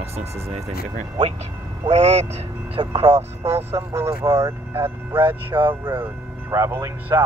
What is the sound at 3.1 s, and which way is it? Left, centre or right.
Speech, right.